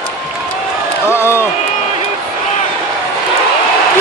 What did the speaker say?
Uh-oh.